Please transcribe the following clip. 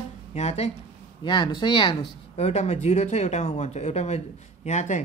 यहाँ चाहिँ, यहाँ हेर्नुहोस् है, यहाँ हेर्नुहोस्, एउटामा 0 छ, एउटामा 1 छ, एउटामा यहाँ चाहिँ।